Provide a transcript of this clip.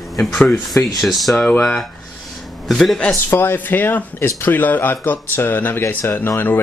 Improved features. So the Viliv S5 here is preload. I've got Navigator 9 already.